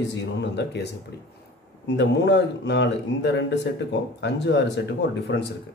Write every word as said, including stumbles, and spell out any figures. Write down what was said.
ஜீரோன்னு இருந்தால் கேஸ் எப்படி? இந்த மூணாவது நாலு இந்த ரெண்டு செட்டுக்கும் அஞ்சு ஆறு செட்டுக்கும் ஒரு டிஃப்ரென்ஸ் இருக்குது.